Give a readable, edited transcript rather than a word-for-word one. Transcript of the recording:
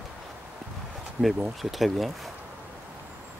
Mais bon, c'est très bien.